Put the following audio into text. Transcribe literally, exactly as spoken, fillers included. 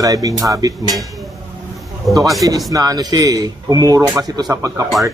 Driving habit mo. Ito kasi is na ano siya eh, umurong kasi ito sa pagka-park.